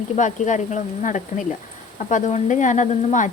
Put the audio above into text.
എനിക്ക് ബാക്കി കാര്യങ്ങളൊന്നും നടക്കണില്ല. അപ്പോൾ അതുകൊണ്ട് ഞാനതൊന്ന് മാറ്റി.